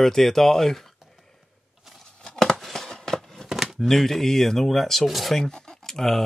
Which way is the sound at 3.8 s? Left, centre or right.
Centre.